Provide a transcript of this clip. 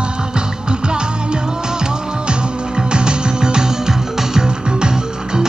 Tu calor.